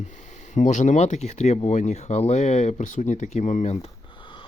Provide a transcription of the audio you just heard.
Може, нема таких требувань, але присутній такий момент.